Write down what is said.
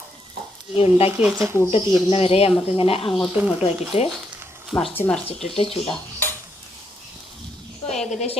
ഈ ഉണ്ടാക്കി വെച്ച കൂട്ട് തീരുന്നവരെ നമുക്കിങ്ങനെ അങ്ങോട്ടും ഇങ്ങോട്ടും ആക്കിയിട്ട് മറിച്ച് മറിച്ചിട്ടിട്ട് ചുടാം. ഇപ്പോൾ ഏകദേശം.